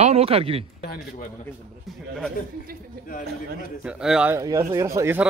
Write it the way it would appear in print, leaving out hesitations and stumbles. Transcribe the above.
አሁን walk አድርጊ። እኔ የሰራ።